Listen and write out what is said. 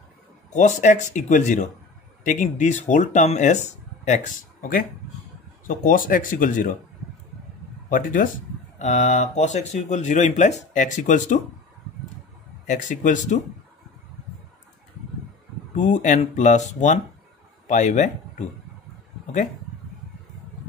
Cos x equals 0, taking this whole term as x. Okay, so cos x equals 0. What it was? Cos x equals 0 implies x equals to 2n plus 1 pi by 2. Okay.